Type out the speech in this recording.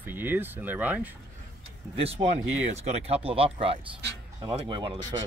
For years in their range. This one here has got a couple of upgrades, and I think we're one of the first.